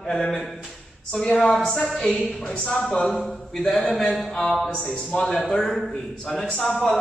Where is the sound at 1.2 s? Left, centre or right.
Left.